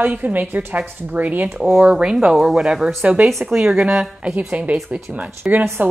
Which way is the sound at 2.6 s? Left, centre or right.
Centre.